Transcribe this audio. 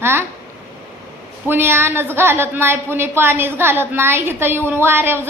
हा, पुणे आणच घालत नाही, पुणे पाणीच घालत नाही. इथं येऊन वाऱ्यावर.